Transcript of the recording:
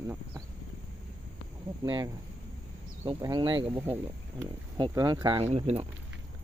เนาะ หกแน่ครับ ลงไปข้างในก็บ่หกดอก หกแต่ข้างข้างมันพี่น้อง